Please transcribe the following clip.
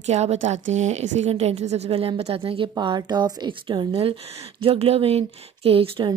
क्या बताते हैं इसी कंटेंट में? सबसे पहले हम बताते हैं कि part of external jugular vein के एक्सटर्नल।